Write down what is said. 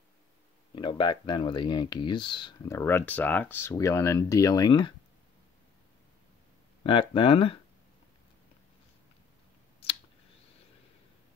You know, back then with the Yankees and the Red Sox, wheeling and dealing. Back then.